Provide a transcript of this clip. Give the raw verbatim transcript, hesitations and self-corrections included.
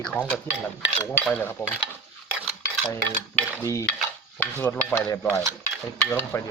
หอมกระเทียมกันโขลกลงไปเลยครับผม ใส่รสดีผงชูรสลงไปเรียบร้อยใส่เกลือลงไป